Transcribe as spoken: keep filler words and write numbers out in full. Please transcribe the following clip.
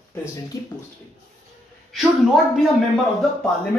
President की post पे। Should not be a member of the parliament.